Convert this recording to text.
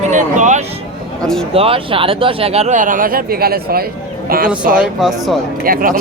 10, 10, 10:30, 11 এরম আসে, বিকালে 6। বিকেলে 6, 5, 6। একরকম।